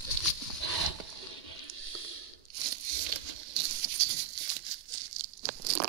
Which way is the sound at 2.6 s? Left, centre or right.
Right.